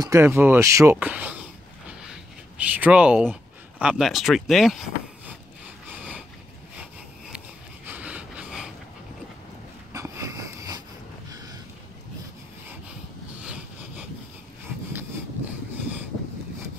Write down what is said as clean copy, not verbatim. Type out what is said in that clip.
Let's go for a short stroll up that street there.